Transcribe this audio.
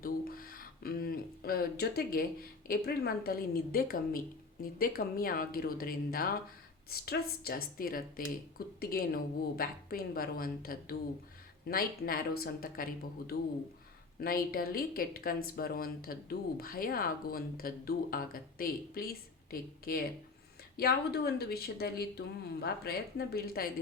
ಜೊತೆಗೆ ಏಪ್ರಿಲ್ ಮಂತಲ್ಲಿ ನಿದ್ದೆ ಕಮ್ಮಿ ಆಗಿರೋದ್ರಿಂದ ಸ್ಟ್ರೆಸ್ ಜಾಸ್ತಿ ಇರುತ್ತೆ. ಕುತ್ತಿಗೆ ನೋವು, ಬ್ಯಾಕ್ ಪೇನ್ ಬರುವಂಥದ್ದು, ನೈಟ್ ನ್ಯಾರೋಸ್ ಅಂತ ಕರಿಬಹುದು. ನೈಟಲ್ಲಿ ಕೆಟ್ಟ ಕನಸು ಬರುವಂಥದ್ದು, ಭಯ ಆಗುವಂಥದ್ದು ಆಗತ್ತೆ. Please take care. ಯಾವುದೋ ಒಂದು ವಿಷಯದಲ್ಲಿ ತುಂಬ ಪ್ರಯತ್ನ ಬೀಳ್ತಾ ಇದ್ದೀರಾ.